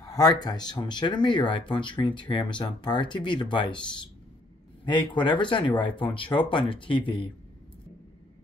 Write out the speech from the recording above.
Alright guys, so I'm going to show you your iPhone screen to your Amazon Fire TV device. Make whatever's on your iPhone show up on your TV.